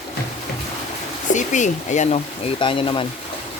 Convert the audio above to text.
CP, ayan o, makikita nyo naman.